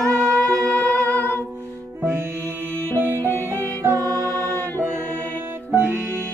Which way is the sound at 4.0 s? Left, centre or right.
Right.